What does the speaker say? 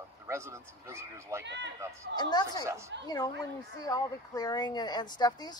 The residents and visitors alike, I think that's success. You know, when you see all the clearing and stuff, these